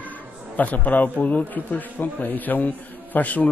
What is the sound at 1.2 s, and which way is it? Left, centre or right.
A man's voice, left.